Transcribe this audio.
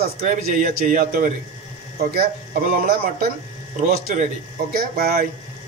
Subscribe ചെയ്യുക ചെയ്യാത്തവർ. Okay, അപ്പോൾ നമ്മളെ mutton roast ready. Okay, bye.